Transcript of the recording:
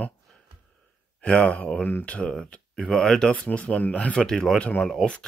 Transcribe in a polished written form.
Ja, und über all das muss man einfach die Leute mal aufklären.